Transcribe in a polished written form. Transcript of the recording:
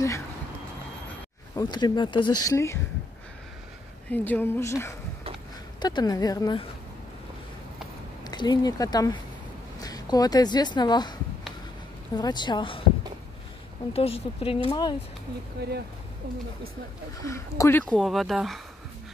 Вот ребята зашли. Идем уже. Вот это, наверное, клиника там какого-то известного врача. Он тоже тут принимает. Лікаря. Воно написано Куликова. Куликова, да.